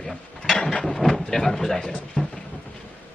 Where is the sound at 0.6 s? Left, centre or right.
Left.